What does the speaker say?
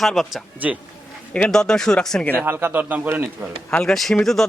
ষাঁড় বাচ্চা। জি। এখানে দরদাম শুধু রাখছেন কিনা? হালকা দরদাম করে নিতে পারবে। হালকা সীমিত।